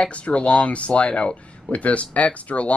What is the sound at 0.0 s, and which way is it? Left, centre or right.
Speech, left.